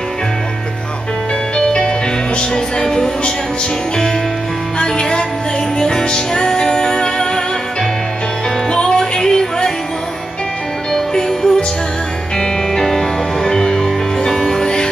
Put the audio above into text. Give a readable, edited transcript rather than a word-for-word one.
我实在不想轻易把眼泪流下。我以为我并不差，不会。